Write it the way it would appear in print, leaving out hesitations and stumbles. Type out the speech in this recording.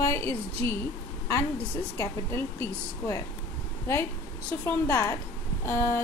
is G and this is capital T square, right? So from that,